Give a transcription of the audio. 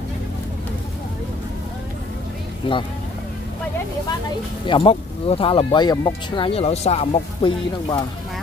ណោះ អាម៉ុកគឺថាល្បីអាម៉ុកឆ្ងាញ់ឥឡូវសាកអាម៉ុក2ហ្នឹងបាទ។